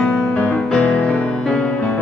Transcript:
(no speech)